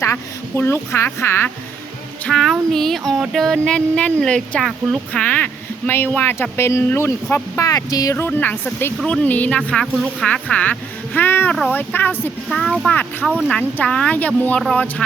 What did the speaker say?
จ๊ะคุณลูกค้าขา เช้านี้ออเดอร์แน่น ๆ เลยจ้าคุณลูกค้า ไม่ว่าจะเป็นรุ่นคอปป้าจีรุ่นหนังสติ๊กรุ่นนี้นะคะ คุณลูกค้าขา599 บาทเท่านั้นจ้า อย่ามัวรอช้า